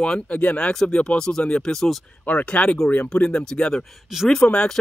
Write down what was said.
1. Again, Acts of the Apostles and the Epistles are a category. I'm putting them together. Just read from Acts.